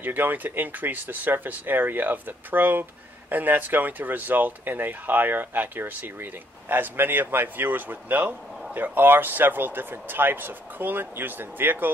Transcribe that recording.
You're going to increase the surface area of the probe, and that's going to result in a higher accuracy reading. As many of my viewers would know, there are several different types of coolant used in vehicles.